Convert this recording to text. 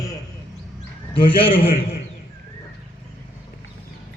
ध्वजारोहण.